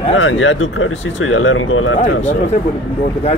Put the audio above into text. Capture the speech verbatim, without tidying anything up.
Nah, y'all do courtesy too. Y'all let them go a lot of times. So. Right, that's what I'm saying. But the guys.